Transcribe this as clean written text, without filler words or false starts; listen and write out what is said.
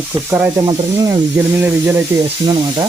Cooker అయితే మాత్రం whistle మీద విజిల్ అయితే వేస్తుంది అనమాట.